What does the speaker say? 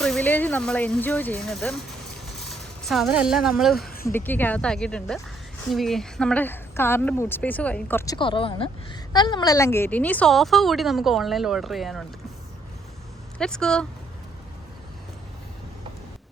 Privilege നമ്മൾ enjoy ചെയ്യുന്നത്. സാധനമെല്ലാം നമ്മൾ ഡിക്കിക്കകത്താക്കിയിട്ടുണ്ട്. ഇനി നമ്മുടെ കാറിന്റെ ബൂട്ട് സ്പേസ് കുറച്ച് കുറവാണ്, എന്നാലും നമ്മളെല്ലാം കയറ്റി. ഇനി സോഫ കൂടി നമുക്ക് ഓൺലൈനിൽ ഓർഡർ ചെയ്യാനുണ്ട്. Let's go.